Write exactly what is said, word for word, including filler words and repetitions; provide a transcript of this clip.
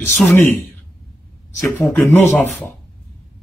Des souvenirs, c'est pour que nos enfants.